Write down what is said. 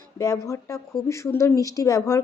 ব্যবহারটা খুবই সুন্দর, মিষ্টি ব্যবহার।